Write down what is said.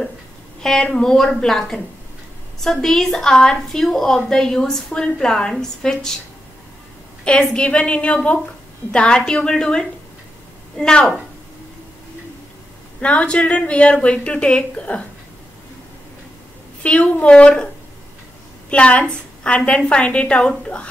hair more blacken. So these are few of the useful plants which is given in your book, that you will do it. Now children, we are going to take a few more plants and then find it out.